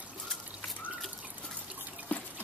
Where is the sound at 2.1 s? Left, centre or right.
Left.